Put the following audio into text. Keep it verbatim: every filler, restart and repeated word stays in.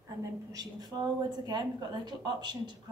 And then pushing forwards again, we've got a little option to cross.